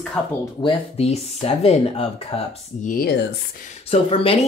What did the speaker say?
Coupled with the Seven of Cups. Yes. So for many